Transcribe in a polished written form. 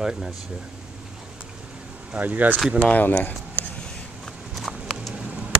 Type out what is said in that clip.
Biting that shit. All right, you guys keep an eye on that.